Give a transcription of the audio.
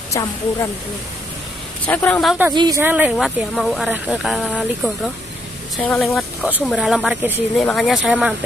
Campuran. Saya kurang tahu, tadi saya lewat ya mau arah ke Kaligoro. Saya lewat kok Sumber Alam parkir sini, makanya saya mampir.